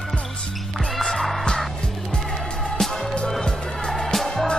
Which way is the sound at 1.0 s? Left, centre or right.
Centre.